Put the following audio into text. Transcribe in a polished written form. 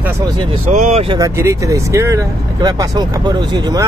Estaçãozinha de soja, da direita e da esquerda. Aqui vai passar um caporãozinho de massa.